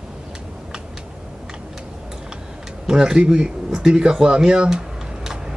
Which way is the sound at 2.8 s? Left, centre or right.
Centre.